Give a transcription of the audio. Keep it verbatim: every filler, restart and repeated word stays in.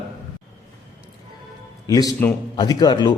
లిస్టును అధికారులు.